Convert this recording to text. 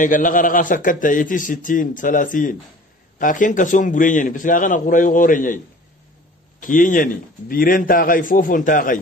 Ga laxara xa sakkatta, i ti 60, 30. Xa ken kason bure ɲani, parce que a ga na xurayi xore ɲayi. Kiye ɲani, biren taxay, fofon taxay.